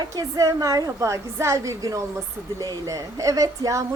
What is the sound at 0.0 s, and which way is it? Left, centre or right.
Speech, right.